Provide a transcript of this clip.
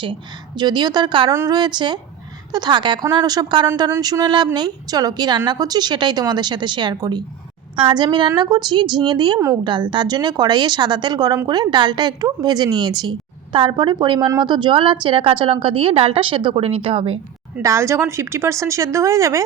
যদিও তার কারণ রয়েছে, তো থাক, এখন আর ওসব কারণ টারণ শুনে লাভ নেই। চলো কি রান্না করছি সেটাই তোমাদের সাথে শেয়ার করি। আজ আমি রান্না করছি ঝিঙে দিয়ে মুগ ডাল। তার জন্য কড়াইয়ে সাদা তেল গরম করে ডালটা একটু ভেজে নিয়েছি। তারপরে পরিমাণ মতো জল আর চেরা কাঁচা লঙ্কা দিয়ে ডালটা সেদ্ধ করে নিতে হবে। ডাল যখন 50% সেদ্ধ হয়ে যাবে।